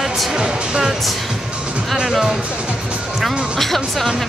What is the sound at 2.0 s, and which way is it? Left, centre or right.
Speech, centre.